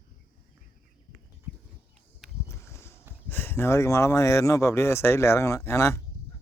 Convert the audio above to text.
இன்ன வரைக்கும் மலை மாதிரி ஏறணும். இப்போ அப்படியே சைடில் இறங்கணும். ஏன்னா.